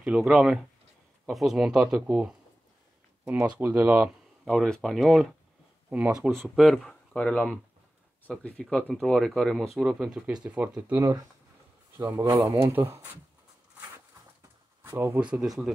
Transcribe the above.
Kg. A fost montată cu un mascul de la Aurel Spaniol, un mascul superb care l-am sacrificat într-o oarecare măsură pentru că este foarte tânăr și l-am băgat la montă la o vârstă destul de